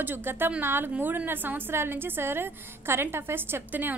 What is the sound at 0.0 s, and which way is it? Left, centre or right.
A woman's voice, right.